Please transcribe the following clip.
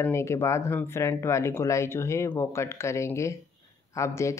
करने के बाद हम फ्रंट वाली गोलाई जो है वो कट करेंगे। आप देख।